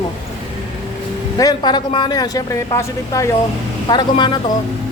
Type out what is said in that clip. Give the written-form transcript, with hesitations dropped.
Ngayon, para gumana yan, syempre may positive tayo. Para gumana to,